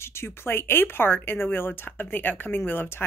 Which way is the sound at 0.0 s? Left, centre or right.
Left.